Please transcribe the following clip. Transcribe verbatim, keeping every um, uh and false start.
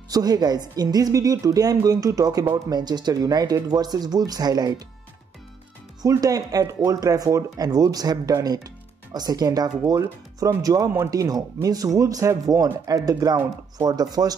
So hey guys, in this video today I am going to talk about Manchester United versus Wolves highlight. Full time at Old Trafford and Wolves have done it. A second half goal from Joao Moutinho means Wolves have won at the ground for the first